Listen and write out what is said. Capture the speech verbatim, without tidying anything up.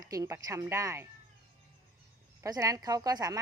กิ่งปักชำได้ เพราะฉะนั้นเขาก็สามารถ